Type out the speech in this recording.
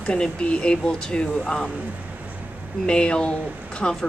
Going to be able to mail confirmation.